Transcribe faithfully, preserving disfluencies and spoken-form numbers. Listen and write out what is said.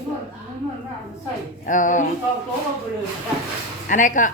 เออ อันไหนก็